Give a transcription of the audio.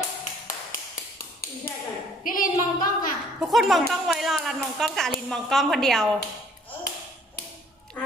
พี่ลินมองกล้องค่ะ ทุกคนมองกล้องไว้รอรันมองกล้องกับอลินมองกล้องคนเดียว